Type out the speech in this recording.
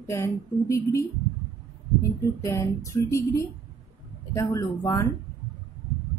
Tan 2 degree into tan 3 degree, এটা হলো 1।